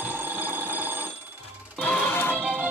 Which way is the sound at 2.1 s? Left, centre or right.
Left.